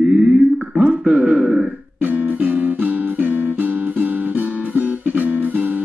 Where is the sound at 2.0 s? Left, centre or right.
Right.